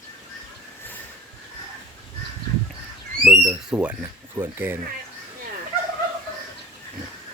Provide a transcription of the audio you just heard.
เบิ่งเด้อ สวนนะ สวนแกนะ